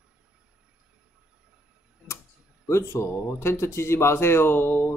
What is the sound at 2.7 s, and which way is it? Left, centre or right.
Speech, left.